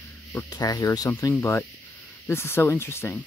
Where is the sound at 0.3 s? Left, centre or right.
Centre.